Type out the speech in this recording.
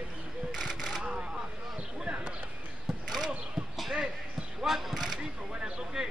1, 2, 3, 4, 5, buena toque.